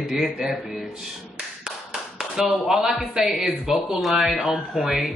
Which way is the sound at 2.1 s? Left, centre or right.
Centre.